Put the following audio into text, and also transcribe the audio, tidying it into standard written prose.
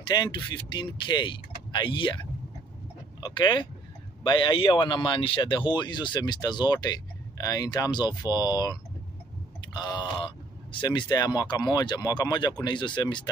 10 to 15K a year. Okay? By a year wanamaanisha the whole hizo semester zote, in terms of semester ya mwaka moja. Mwaka moja kuna hizo semester.